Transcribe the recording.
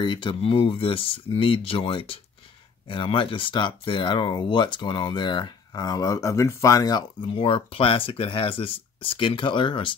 To move this knee joint, and I might just stop there. I don't know what's going on there. I've been finding out the more plastic that has this skin color or